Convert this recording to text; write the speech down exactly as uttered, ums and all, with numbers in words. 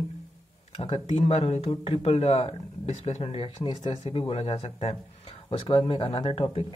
अगर तीन बार हो रही तो triple displacement reaction, इस तरह से भी बोला जा सकता है। उसके बाद में एक अनदर टॉपिक।